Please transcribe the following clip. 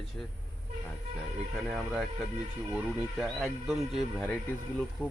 আচ্ছা, এখানে আমরা একটা দিয়েছি অরুণিকা, একদম যে ভ্যারাইটিসগুলো খুব।